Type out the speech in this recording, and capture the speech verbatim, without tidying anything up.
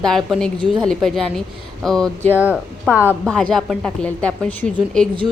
डाळ पण एकजीव झाली पाहिजे आणि ज्या पा भाज्या आपण टाकलेल्या त्या पण शिजून एकजीव.